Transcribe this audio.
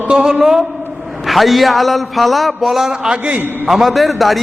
হলো হাইয়া আলাল ফালা বলার আগেই আমাদের দাঁড়িয়ে।